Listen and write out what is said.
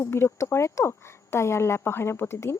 খুব বিরক্ত করে তো, তাই আর লেপা হয় না প্রতিদিন।